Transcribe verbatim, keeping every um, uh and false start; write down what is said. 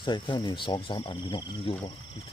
ใส่ข้างนี้สองสามอันพี่น้องมีอยู่บ่?